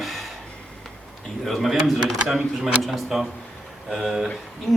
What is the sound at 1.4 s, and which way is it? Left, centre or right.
A man's voice, centre.